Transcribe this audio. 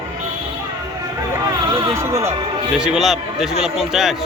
দেশি গোলাপ। দেশি গোলাপ, দেশি গোলাপ 50।